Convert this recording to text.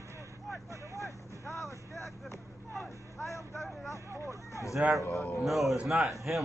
Is that no? It's not him.